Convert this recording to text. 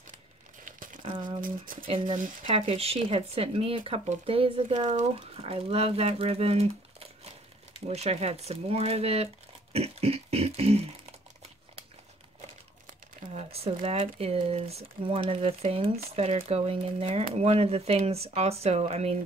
In the package she had sent me a couple days ago. I love that ribbon. Wish I had some more of it. So that is one of the things that are going in there. One of the things also, I mean,